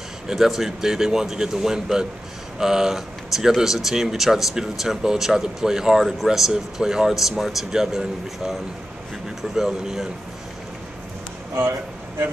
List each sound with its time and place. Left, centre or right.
0.3 s speech: centre
11.5 s speech: right